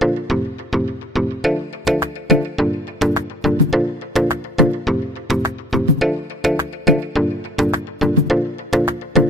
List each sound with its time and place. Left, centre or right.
0.0 s music: centre